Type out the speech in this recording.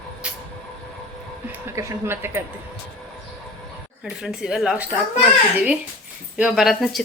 Okay friends, ಮತ್ತೆ ಕರ್ತೀನಿ. ನೋಡಿ friends, ಇವಾಗ ಲಾಕ್ ಸ್ಟಾರ್ಟ್ ಮಾಡ್ತಿದ್ದೀವಿ. ಇವಾಗ ಭರತ್ನ.